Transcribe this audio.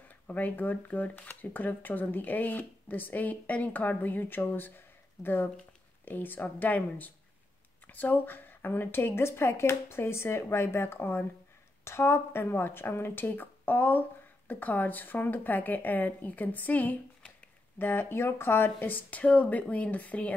All right, good, good. So you could have chosen the 8, this 8, any card, but you chose the ace of diamonds. So I'm going to take this packet, place it right back on top, and watch. I'm going to take all the cards from the packet, and you can see that your card is still between the 3.